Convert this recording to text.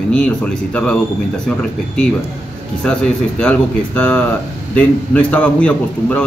Venir, solicitar la documentación respectiva. Quizás es algo que no estaba muy acostumbrado.